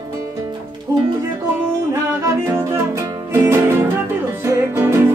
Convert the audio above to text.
Huye como una gaviota y rápido se.